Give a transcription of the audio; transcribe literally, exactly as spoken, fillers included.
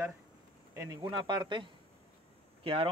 En ninguna parte quedaron.